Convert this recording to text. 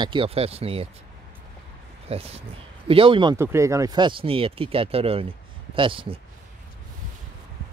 Ki a feszniét. Feszni. Ugye úgy mondtuk régen, hogy feszniét ki kell törölni. Feszni.